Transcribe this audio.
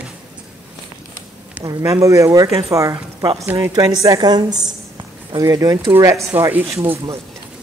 And remember, we are working for approximately 20 seconds, and we are doing 2 reps for each movement.